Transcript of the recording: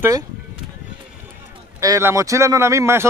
La mochila no es la misma, es